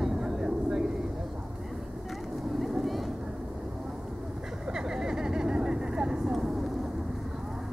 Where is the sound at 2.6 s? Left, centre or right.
Centre.